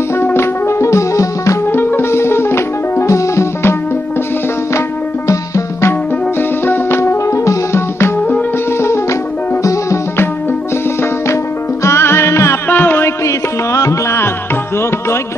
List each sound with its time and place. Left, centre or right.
0.1 s music: left
1.7 s music: left
4.7 s music: left
6.6 s music: left
11.8 s music: left
12.7 s music: left
13.2 s music: left